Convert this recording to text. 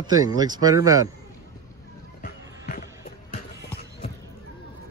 Thing, like Spider-Man.